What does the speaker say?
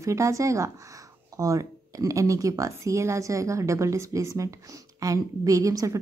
आ जाएगा और Na के पास Cl आ जाएगा, double displacement. And barium sulphate.